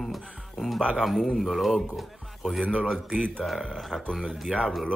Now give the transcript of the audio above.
Un vagamundo, loco. Jodiendo a los artistas, ratón del diablo, loco.